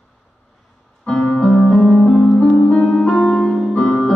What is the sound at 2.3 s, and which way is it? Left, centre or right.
Music, left.